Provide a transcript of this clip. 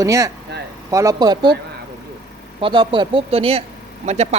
เนี้ย ใช่ พอเราเปิดปุ๊บ มาหาผมอยู่ พอเราเปิดปุ๊บตัวเนี้ยมันจะปรับ